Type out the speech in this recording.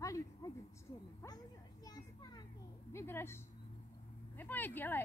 Halík, hajdi, ještě jednou, pojď. Vydrž. Nebo je dělej.